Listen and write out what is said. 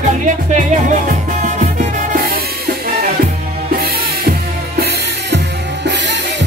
Caliente, viejo.